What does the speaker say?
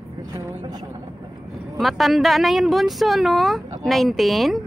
Matanda na yun, bunso, no? 19?